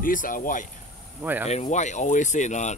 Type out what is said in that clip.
These are white. White, ah? And white always say